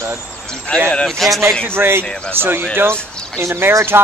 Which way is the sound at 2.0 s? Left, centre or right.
Centre.